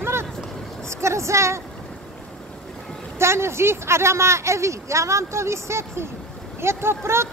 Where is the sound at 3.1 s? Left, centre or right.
Right.